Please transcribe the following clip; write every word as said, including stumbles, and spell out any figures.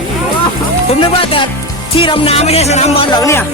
ผมนึกว่าแต่ที่ดำนาไม่ใช่สนามบอลหรอกเนี่ย